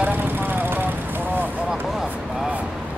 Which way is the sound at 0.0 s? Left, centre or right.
Right.